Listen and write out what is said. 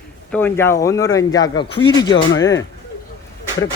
또 이제 오늘은 이제 그 9일이죠, 오늘. 그렇게.